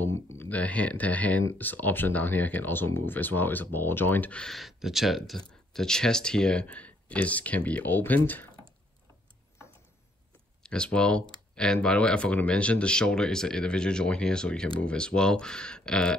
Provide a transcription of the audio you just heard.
The hand option down here can also move as well. It's a ball joint. The chest here can be opened as well. And by the way, I forgot to mention the shoulder is an individual joint here, so you can move as well.